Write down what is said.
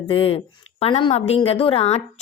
பணம் அப்படிங்கிறது ஒரு.